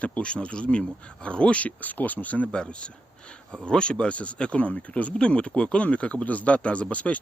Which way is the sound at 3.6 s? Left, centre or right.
Centre.